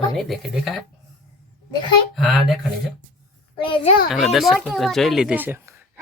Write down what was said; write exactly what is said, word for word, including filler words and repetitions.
નહીં દેખાય, દેખાય? દેખાય. હા, દેખાણી છે. લે જો. હાલો દર્શક મિત્રો, જોઈ લીધી છે.